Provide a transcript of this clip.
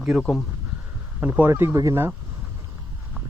কীরকম, মানে পরে টিকবে কি না।